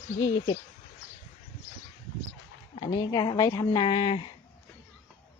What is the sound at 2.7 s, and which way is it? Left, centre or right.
Speech, centre.